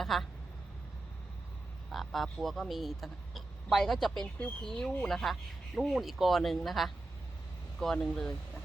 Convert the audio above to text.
นะคะ ป่าปาปัวก็มี ใบก็จะเป็นพลิ้วๆนะคะ นู่นอีกกอหนึ่งนะคะ อีกกอหนึ่งเลยนะคะ